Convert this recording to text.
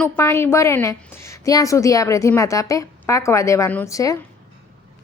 પાણી બળે ને ત્યાં સુધી આપણે ધીમા તાપે પાકવા દેવાનું છે.